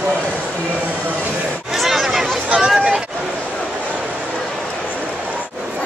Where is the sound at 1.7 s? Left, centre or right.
Centre.